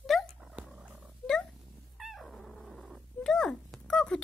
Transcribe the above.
Да? Да? Да. Как это?